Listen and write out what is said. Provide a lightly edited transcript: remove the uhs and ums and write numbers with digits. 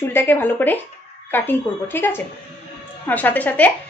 চুলটাকে ভালো করে কাটিং করব, ঠিক আছে? আর সাথে সাথে।